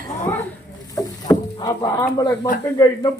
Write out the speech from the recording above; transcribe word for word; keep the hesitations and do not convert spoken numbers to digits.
அப்ப ஆம்பளைக்கு மட்டும் கட்டணும்.